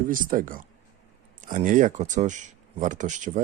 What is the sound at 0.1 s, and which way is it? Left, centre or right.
Speech, right.